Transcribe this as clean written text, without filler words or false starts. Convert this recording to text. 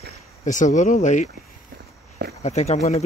It's a little late. I think I'm going to